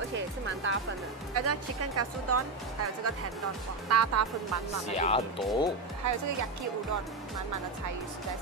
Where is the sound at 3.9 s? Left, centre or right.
Right.